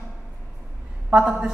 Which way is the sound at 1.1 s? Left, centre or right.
Centre.